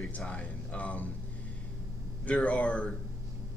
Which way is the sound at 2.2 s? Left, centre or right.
Left.